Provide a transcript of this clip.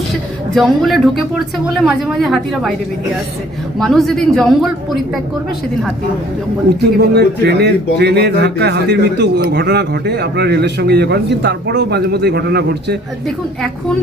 জঙ্গলে ঢুকে পড়ছে বলে মাঝে মাঝে হাতিরা বাইরে বেরিয়ে আসছে। মানুষ যেদিন জঙ্গল পরিত্যাগ করবে সেদিন হাতিও জঙ্গল থেকে উত্তরবঙ্গের ট্রেনের ধাক্কায় হাতির মৃত্যু ঘটনা ঘটে, আপনারা রেলের সঙ্গে ইয়ে করেন, কিন্তু তারপরেও মাঝে মধ্যে এই ঘটনা ঘটছে। দেখুন, এখন